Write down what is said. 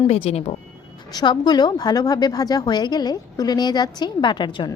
ভেজে নেব। সবগুলো ভালোভাবে ভাজা হয়ে গেলে তুলে নিয়ে যাচ্ছি বাটার জন্য।